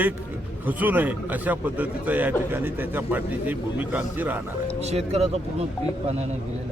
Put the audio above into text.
खचू नये अशा पद्धतीचा या ठिकाणी त्याच्या पाठीची भूमिका आमची राहणार आहे. शेतकऱ्याचं पूर्ण पीक पाण्याने गेलेलं.